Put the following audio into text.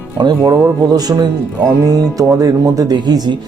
অনেক বড় বড় প্রদর্শনী আমি তোমাদের এর মধ্যে দেখিয়েছি।